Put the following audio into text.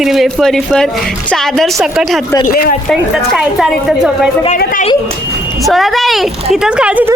Wafer विफर चादर सकट हातरले वाटतं. इथंच खायचं आणि इथंच झोपायचं. काय का ताई, सोना ताई, इथंच खायचं, इथंच.